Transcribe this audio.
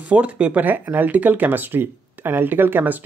Fourth paper है analytical chemistry. Analytical chemistry.